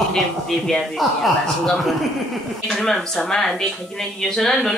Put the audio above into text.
Ndi bebi abebi basi ukamona. Ndimamsamala ndekha china chilichonse. Nando.